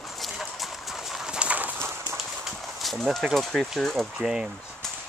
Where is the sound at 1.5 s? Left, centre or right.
Right.